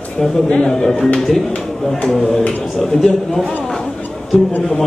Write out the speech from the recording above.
Qui a donné à la communauté. Donc ça veut dire que non, tout le monde.